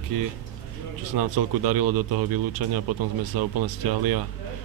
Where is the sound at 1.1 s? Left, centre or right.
Right.